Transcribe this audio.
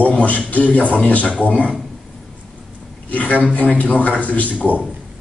Όμως και οι διαφωνίες ακόμα είχαν ένα κοινό χαρακτηριστικό.